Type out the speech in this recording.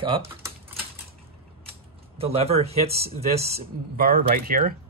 Up. The lever hits this bar right here.